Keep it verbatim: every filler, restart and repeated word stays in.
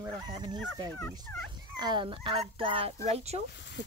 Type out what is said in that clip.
Little Havanese babies. Um, I've got Rachel, who